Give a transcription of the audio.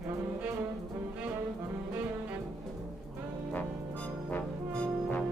(no speech)